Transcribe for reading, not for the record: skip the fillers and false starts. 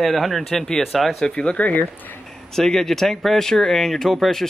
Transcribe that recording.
At 110 PSI. So if you look right here, so you get your tank pressure and your tool pressure.